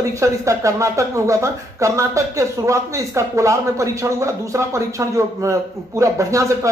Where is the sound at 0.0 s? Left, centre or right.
Right.